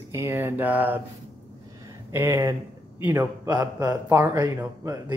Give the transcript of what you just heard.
And you know, farm, you know,